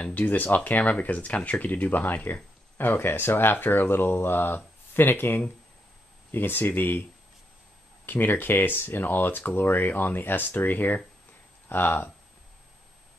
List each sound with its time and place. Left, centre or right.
0.0 s speech: left